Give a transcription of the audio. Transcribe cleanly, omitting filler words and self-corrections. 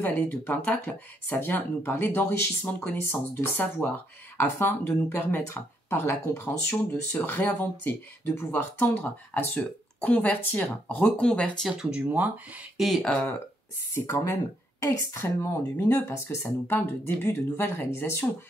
Valet de Pentacle, ça vient nous parler d'enrichissement de connaissances, de savoir, afin de nous permettre, par la compréhension, de se réinventer, de pouvoir tendre à se convertir, reconvertir tout du moins. Et c'est quand même extrêmement lumineux parce que ça nous parle de début de nouvelles réalisations.